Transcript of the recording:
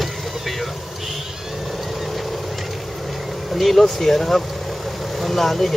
ปกติอยู่แล้ว อันนี้รถเสียนะครับ นานๆได้เห็น